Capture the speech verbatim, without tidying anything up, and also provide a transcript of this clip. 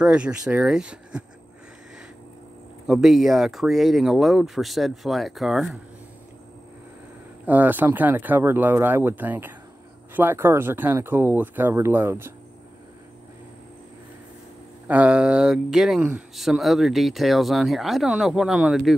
Treasure series. I'll be uh, creating a load for said Flatcar. Uh, some kind of covered load, I would think. Flat cars are kind of cool with covered loads. Uh, getting some other details on here. I don't know what I'm going to do.